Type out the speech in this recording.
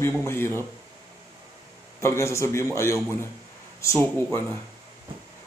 Mo mahirap. Talagang sasabihin mo ayaw mo na. Suko ka na.